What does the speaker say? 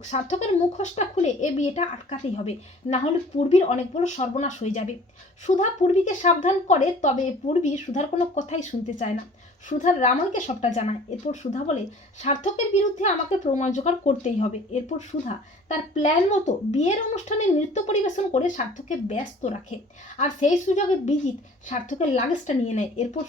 সার্থকের মুখোশটা খুলে এ বিয়েটা আটকাতেই হবে, না হলে পূর্বীর অনেক বড় সর্বনাশ হয়ে যাবে। সুধা পূর্বীকে সাবধান করে, তবে পূর্বী সুধার কোনো কথাই শুনতে চায় না। সুধার রামনকে সবটা জানায়। এরপর সুধা বলে, সার্থকের বিরুদ্ধে আমাকে প্রমাণ জোগাড় করতেই হবে। এরপর সুধা তার প্ল্যান মতো বিয়ের অনুষ্ঠানে নৃত্য পরিবেশন করে সার্থককে ব্যস্ত রাখে। আর সেই সুযোগে বিজিত সার্থকের লাগেজটা নিয়ে নেয়। এরপর।